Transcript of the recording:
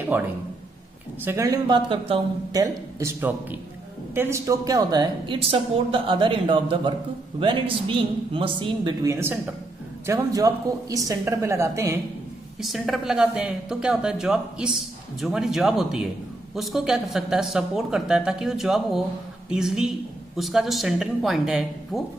According. Secondly मैं बात करता हूँ टेल स्टॉक की। टेल स्टॉक क्या होता है? It support the other end of the work when it is being machine between the centre. जब हम जॉब को इस सेंटर पे लगाते हैं, इस सेंटर पे लगाते हैं तो क्या होता है, जॉब इस जो हमारी जॉब होती है उसको क्या कर सकता है, सपोर्ट करता है, ताकि वो जॉब वो इजिली उसका जो सेंटरिंग पॉइंट है वो।